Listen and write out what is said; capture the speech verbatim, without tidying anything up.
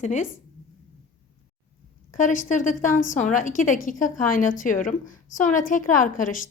Karıştırdıktan sonra iki dakika kaynatıyorum. Sonra tekrar karıştırıyorum.